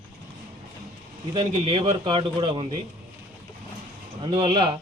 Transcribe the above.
ఇతనికి labour card కూడా ఉంది. అందువల్ల.